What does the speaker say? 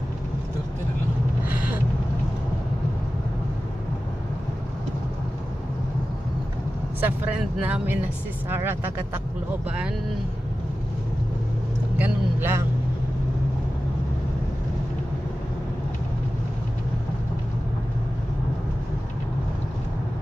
Duterte na lang. Sa friend namin na si Sarah, taga Tacloban. Ganun lang.